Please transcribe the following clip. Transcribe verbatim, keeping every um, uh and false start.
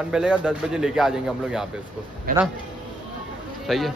पहले दस बजे लेके आ जाएंगे हम लोग यहाँ पे उसको, है ना? सही है।